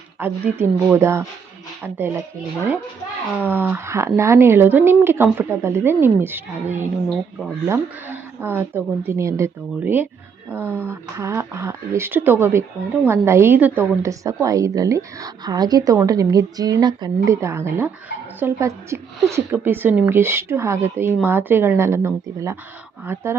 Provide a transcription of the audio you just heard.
ಅಗ್ದು ತಿನ್ಬೋದಾ ಅಂತ ಎಲ್ಲ ಕೇಳಿದ್ದಾರೆ. ನಾನು ಹೇಳೋದು ನಿಮಗೆ ಕಂಫರ್ಟಬಲ್ ಇದೆ, ನಿಮ್ಮ ಇಷ್ಟ, ಅದೇನು ನೋ ಪ್ರಾಬ್ಲಮ್. ತೊಗೊತೀನಿ ಅಂದರೆ ತೊಗೊಳ್ಳಿ. ಎಷ್ಟು ತೊಗೋಬೇಕು ಅಂದರೆ ಒಂದು 5 ತೊಗೊಂಡ್ರೆ ಸಾಕು. 5ರಲ್ಲಿ ಹಾಗೆ ತೊಗೊಂಡ್ರೆ ನಿಮಗೆ ಜೀರ್ಣ ಖಂಡಿತ ಆಗೋಲ್ಲ. ಸ್ವಲ್ಪ ಚಿಕ್ಕ ಚಿಕ್ಕ ಪೀಸು ನಿಮ್ಗೆ ಎಷ್ಟು ಆಗುತ್ತೆ, ಈ ಮಾತ್ರೆಗಳನ್ನೆಲ್ಲ ನುಂಗ್ತೀವಲ್ಲ ಆ ಥರ.